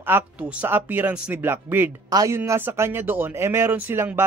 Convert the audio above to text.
Act 2 sa appearance ni Blackbeard. Ayon nga sa kanya doon, eh meron silang